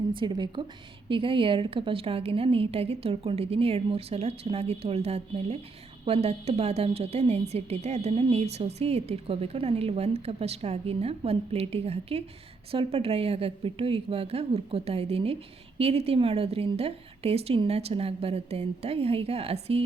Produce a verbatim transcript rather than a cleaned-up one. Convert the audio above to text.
ನೆನೆಸಿಡಬೇಕು. ಈಗ ಎರಡು ಕಪ್ಪಷ್ಟು ರಾಗಿನ ನೀಟಾಗಿ ತೊಳ್ಕೊಂಡಿದ್ದೀನಿ. ಎರಡು ಮೂರು ಸಲ ಚೆನ್ನಾಗಿ ತೊಳೆದಾದ್ಮೇಲೆ ಒಂದು ಹತ್ತು ಬಾದಾಮಿ ಜೊತೆ ನೆನೆಸಿಟ್ಟಿದ್ದೆ. ಅದನ್ನು ನೀರು ಸೋಸಿ ಎತ್ತಿಟ್ಕೋಬೇಕು. ನಾನಿಲ್ಲಿ ಒಂದು ಕಪ್ಪಷ್ಟು ರಾಗಿನ ಒಂದು ಪ್ಲೇಟಿಗೆ ಹಾಕಿ ಸ್ವಲ್ಪ ಡ್ರೈ ಆಗಕ್ಕೆ ಬಿಟ್ಟು ಇವಾಗ ಹುರ್ಕೋತಾ ಇದ್ದೀನಿ. ಈ ರೀತಿ ಮಾಡೋದ್ರಿಂದ ಟೇಸ್ಟ್ ಇನ್ನೂ ಚೆನ್ನಾಗಿ ಬರುತ್ತೆ ಅಂತ. ಈಗ ಹಸಿ.